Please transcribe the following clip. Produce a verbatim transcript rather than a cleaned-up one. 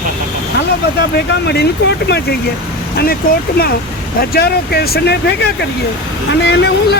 હાલો, બધા ભેગા મળીને કોર્ટમાં જઈએ અને કોર્ટમાં હજારો કેસને ભેગા કરીએ અને એને હું.